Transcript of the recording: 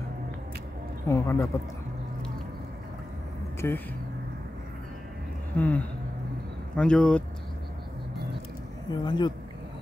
Oh, kan dapat. Oke. Lanjut. Ya, lanjut.